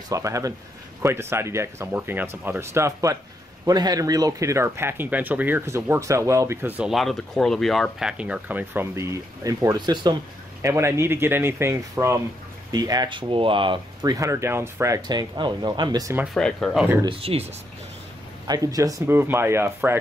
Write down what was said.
Swap. I haven't quite decided yet because I'm working on some other stuff, but went ahead and relocated our packing bench over here because it works out well because a lot of the coral that we are packing are coming from the imported system. And when I need to get anything from the actual 300 gallons frag tank, I don't even know, I'm missing my frag cart. Oh, here it is, Jesus. I could just move my frag